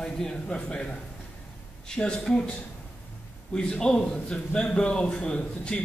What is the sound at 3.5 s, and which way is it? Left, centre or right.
A man's voice, centre.